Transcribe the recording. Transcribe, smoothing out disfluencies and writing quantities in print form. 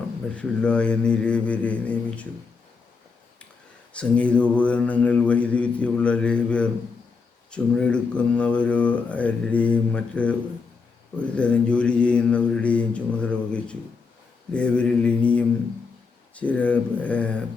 മെഷുല്ലാ എന്നീ ലേവ്യരെ നിയമിച്ചു. സംഗീതോപകരണങ്ങളിൽ വൈദഗ്ധ്യമുള്ള ലേവ്യർ ചുമടെടുക്കുന്നവരുടെയും മറ്റ് ഒരുതരം ജോലി ചെയ്യുന്നവരുടെയും ചുമതല വഹിച്ചു. ലേവ്യരിൽ ഇനിയും ചിലർ.